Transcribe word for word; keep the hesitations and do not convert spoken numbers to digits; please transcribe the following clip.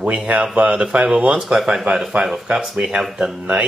We have uh, the Five of Wands clarified by the Five of Cups. We have the Knight.